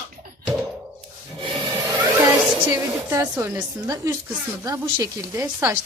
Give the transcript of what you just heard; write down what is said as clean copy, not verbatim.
Ters çevirdikten sonrasında üst kısmı da bu şekilde saç.